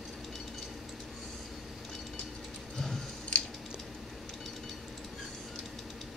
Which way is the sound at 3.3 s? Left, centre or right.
Left.